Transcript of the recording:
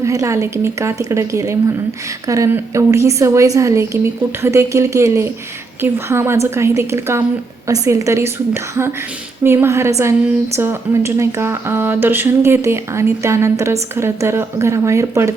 बघायला आले की मी का तिकडं गेले म्हणून, कारण एवढी सवय झाली की मी कुठं देखील गेले किंवा माझं काही देखील काम असेल तरीसुद्धा मी महाराजांचं म्हणजे नाही का दर्शन घेते आणि त्यानंतरच खरं तर घराबाहेर पडते.